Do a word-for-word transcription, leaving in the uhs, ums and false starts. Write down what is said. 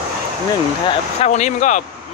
หนึ่งถ้าถ้าพวกนี้มันก็